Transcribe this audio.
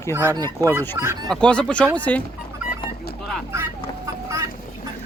Такі гарні козочки. А кози по чому ці? Півтора.